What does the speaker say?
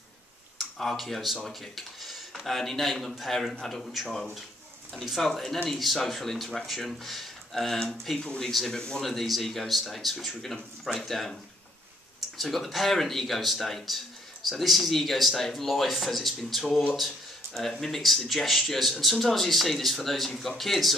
Archaeopsychic. And he named them parent, adult and child. And he felt that in any social interaction, people would exhibit one of these ego states, which we're going to break down. So we've got the parent ego state. So this is the ego state of life as it's been taught. Mimics the gestures, and sometimes you see this for those who've got kids.